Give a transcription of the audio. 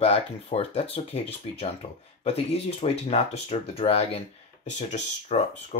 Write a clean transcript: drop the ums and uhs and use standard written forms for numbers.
Back and forth. That's okay, just be gentle. But the easiest way to not disturb the dragon is to just go